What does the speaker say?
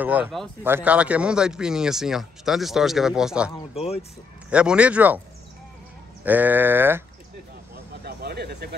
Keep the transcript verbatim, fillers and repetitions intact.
Agora. Vai ficar lá que é mundo aí de pininho assim, ó. De tanto stories que vai postar. É bonito, João? É.